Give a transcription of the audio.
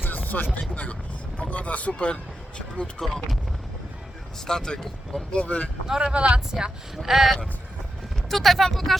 To jest coś pięknego. Pogoda super, cieplutko, statek bombowy. No rewelacja. Tutaj Wam pokażę.